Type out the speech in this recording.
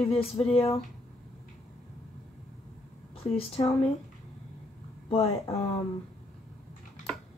Previous video, please tell me. But,